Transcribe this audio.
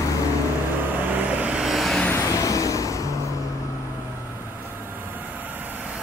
(no speech)